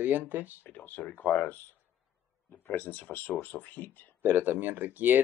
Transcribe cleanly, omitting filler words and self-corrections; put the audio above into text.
Ingredientes, It also requires the presence of a source of heat. Pero también requiere.